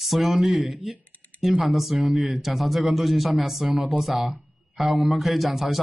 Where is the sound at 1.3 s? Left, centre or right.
Centre.